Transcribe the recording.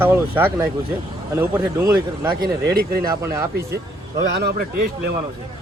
વાળું શાક નાખ્યું છે અને ઉપરથી ડુંગળી નાખીને રેડી કરીને આપણને આપી છે. તો હવે આનો આપણે ટેસ્ટ લેવાનો છે.